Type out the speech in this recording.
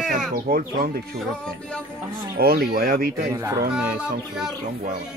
Alcohol from the sugar cane. Only guayabita is from some fruit, from guava.